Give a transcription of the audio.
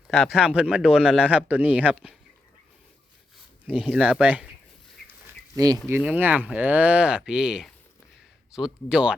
ทาบทามเพิ่นมาโดนแล้วล่ะครับ ตัวนี้ครับ นี่ละไป นี่ยืนงามๆ เออ พี่ สุดยอด